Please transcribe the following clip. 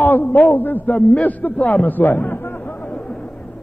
Moses to miss the promised land.